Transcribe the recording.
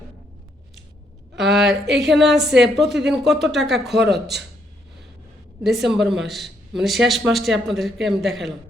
আর এখানে আছে প্রতিদিন কত টাকা খরচ ডিসেম্বর মাস, মানে শেষ মাসটি আপনাদেরকে আমি দেখালাম।